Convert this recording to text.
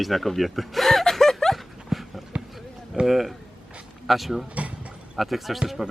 Na kobiety. Asiu, a ty chcesz coś powiedzieć?